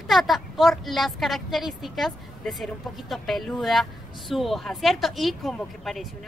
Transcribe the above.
Peltata por las características de ser un poquito peluda su hoja, ¿cierto? Y como que parece una